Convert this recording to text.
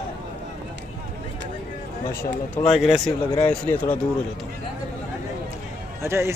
माशाल्लाह थोड़ा एग्रेसिव लग रहा है, इसलिए थोड़ा दूर हो जाता हूँ। अच्छा, इस।